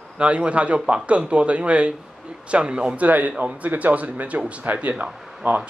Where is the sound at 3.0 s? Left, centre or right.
Right.